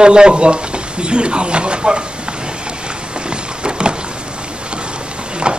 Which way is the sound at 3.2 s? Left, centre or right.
Right.